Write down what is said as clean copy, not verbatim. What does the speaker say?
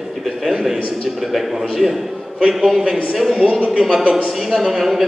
que defendem esse tipo de tecnologia, foi convencer o mundo que uma toxina não é um